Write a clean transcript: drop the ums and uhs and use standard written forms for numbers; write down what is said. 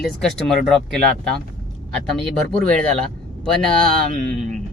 Customer drop केला आता. आता म्हणजे भरपूर वेळ झाला, पण.